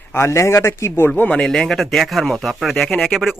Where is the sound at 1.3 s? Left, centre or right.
Centre.